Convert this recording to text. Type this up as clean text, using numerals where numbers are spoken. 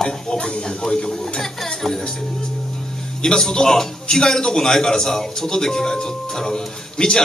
ね、オープニングでこういう曲をね作り出してるんですけど、今外で着替えるとこないからさ、外で着替えとったら道。